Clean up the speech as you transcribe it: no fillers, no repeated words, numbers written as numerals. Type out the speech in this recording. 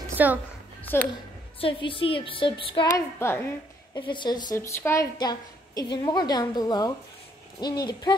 So if you see a subscribe button, if it says subscribe down, even more down below, you need to press.